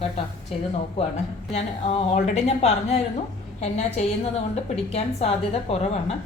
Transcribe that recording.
കേട്ടോ, ചെയ്ത് നോക്കുവാണ്. ഞാൻ ഓൾറെഡി പറഞ്ഞായിരുന്നു, ഹെന്ന ചെയ്യുന്നത് കൊണ്ട് പിടിക്കാൻ സാധ്യത കുറവാണ്.